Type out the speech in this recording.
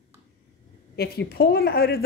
If you pull them out of